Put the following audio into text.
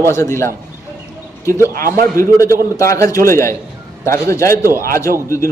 ভালোবাসা দিলাম, কিন্তু আমার ভিডিওটা যখন তার কাছে চলে যায়, তার কাছে যায় তো আজ হোক দুদিন।